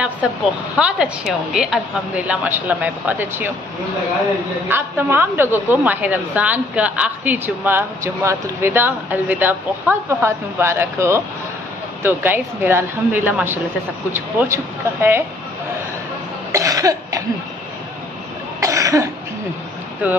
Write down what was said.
आप सब बहुत अच्छे होंगे। अल्हम्दुलिल्लाह माशाअल्लाह मैं बहुत अच्छी हूँ। आप तमाम लोगों को माह रमज़ान का आखिरी जुम्मा, जुम्मातुल विदा, अलविदा बहुत बहुत मुबारक हो। तो गाइस मेरा अल्हम्दुलिल्लाह माशाअल्लाह से सब कुछ हो चुका है। तो।